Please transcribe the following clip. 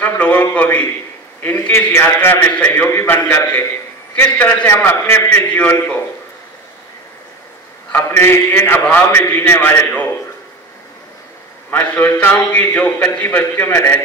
सब लोगों को भी इनकी इस यात्रा में सहयोगी बन करके किस तरह से हम अपने अपने जीवन को, अपने इन अभाव में जीने वाले लोग, मैं सोचता हूं कि जो कच्ची बस्तियों में रहते।